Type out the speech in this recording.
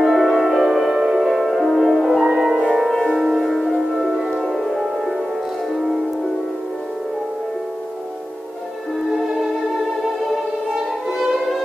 (no speech)